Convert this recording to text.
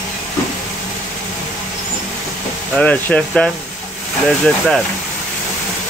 Evet, şeften lezzetler.